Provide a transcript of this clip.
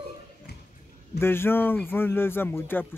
Des gens vendent leurs âmes au diable pour